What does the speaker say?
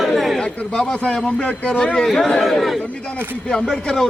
Doctor Baba Saheb Ambedkar ಅವರಿಗೆ, ಸಂವಿಧಾನ ಶಿಲ್ಪಿ ಅಂಬೇಡ್ಕರ್ ಅವರು.